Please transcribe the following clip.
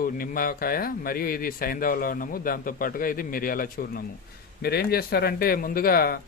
నిమ్మకాయ మరియు ఇది సైంధవ లవణము, దాంతోపాటుగా ఇది మిరియాల చూర్ణము. మీరు ఏం చేస్తారంటే ముందుగా